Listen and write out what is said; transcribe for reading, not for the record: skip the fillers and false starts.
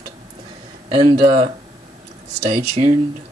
And stay tuned.